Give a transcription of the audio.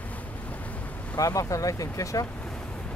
Karl macht dann gleich den Kescher.